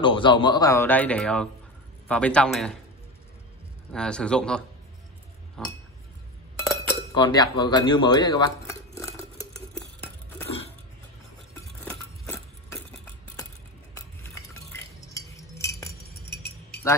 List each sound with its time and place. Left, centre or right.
0.0 s a man's voice: centre
3.9 s speech: centre
6.6 s cutlery: centre
11.8 s a sound: centre
13.9 s cutlery: centre
16.3 s keys jangling: left